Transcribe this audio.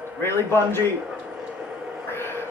Really, Bungie?